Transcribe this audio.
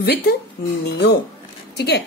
with neo, ठीक है।